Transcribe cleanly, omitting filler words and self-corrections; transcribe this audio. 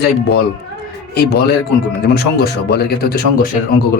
যাই বল, এই বলের কোন কোন, যেমন সংঘর্ষ, বলের ক্ষেত্রে হচ্ছে সংঘর্ষের অঙ্কগুলো।